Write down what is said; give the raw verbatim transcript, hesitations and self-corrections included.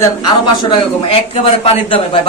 আরো পাঁচশো টাকা কম, একেবারে পানির দামে ভাই।